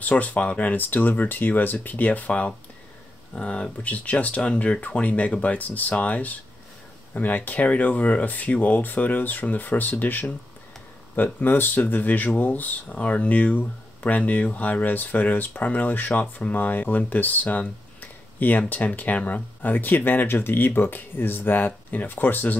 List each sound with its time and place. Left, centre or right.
0.0 s speech: left
11.3 s speech: left